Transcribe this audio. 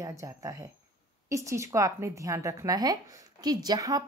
जाता है। इस चीज़ को आपने ध्यान रखना है कि जहाँ।